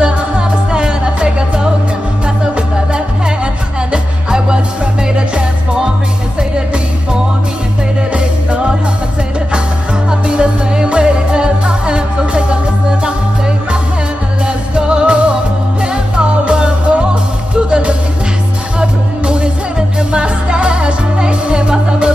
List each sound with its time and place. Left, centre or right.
0.0 s music: right
8.1 s music: right
10.2 s music: right
14.8 s music: right